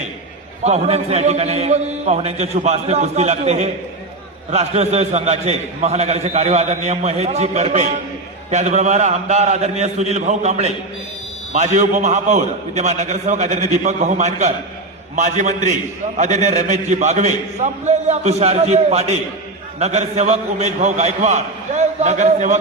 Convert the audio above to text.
पाहुण्यांच्या या ठिकाणी पाहुण्यांच्या शुभ हस्ते कुस्ती लागते. हे राष्ट्रीय सेवा संघाचे महानगराचे कार्यवाह आदरणीय महेशजी करपे, त्याचबरोबर आमदार आदरणीय सुनील भाऊ कांबळे, माजी उपमहापौर विद्यमान नगरसेवक आदरणीय दीपक भाऊ मानकर, माजी मंत्री आदरणीय रमेशजी बागवे, तुषारजी पाटील, नगरसेवक उमेश भाऊ गायकवाड, नगरसेवक.